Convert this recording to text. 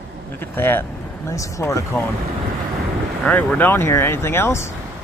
Look at that. Nice Florida cone. All right, we're down here. Anything else?